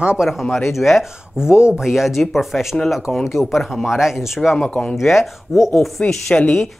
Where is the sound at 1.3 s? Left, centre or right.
Centre.